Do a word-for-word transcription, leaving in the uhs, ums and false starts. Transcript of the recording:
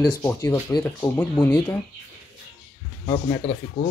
Esportiva preta, ficou muito bonita. Olha como é que ela ficou.